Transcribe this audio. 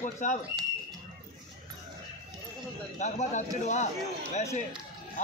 Coach साहब। बात हाथ कटवा वैसे।